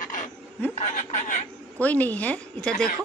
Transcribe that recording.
कोई नहीं है, इधर देखो।